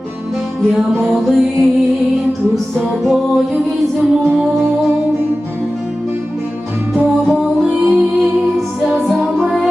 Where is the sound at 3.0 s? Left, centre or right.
Centre.